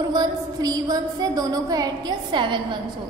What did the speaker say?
1 3 1 से दोनों को ऐड किया 7 1 हो।